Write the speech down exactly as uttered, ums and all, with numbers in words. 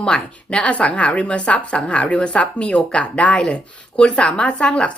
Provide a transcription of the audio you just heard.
ใหม่นะอสังหาริมทรัพย์ สังหาริมทรัพย์มีโอกาสได้เลย คุณสามารถสร้างหลัก